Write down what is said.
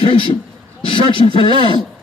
Searching for love.